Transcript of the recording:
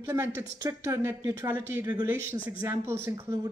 Implemented stricter net neutrality regulations. Examples include.